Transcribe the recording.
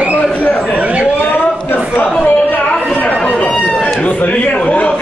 Nu, zalypo, ne?